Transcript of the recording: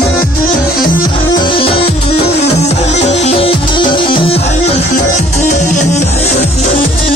(no speech)